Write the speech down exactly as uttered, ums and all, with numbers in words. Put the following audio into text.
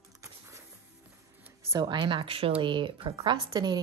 So I'm actually procrastinating.